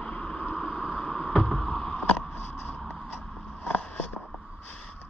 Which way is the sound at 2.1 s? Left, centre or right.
Left.